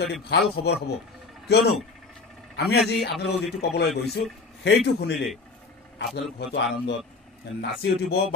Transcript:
এটি ভাল খবৰ হ'ব, কিয়নো আমি আজি আপোনালোকক যিটো ক'বলৈ গৈছো সেইটো শুনিলে আপোনালোক হয়তো আনন্দত নাচি উঠিব।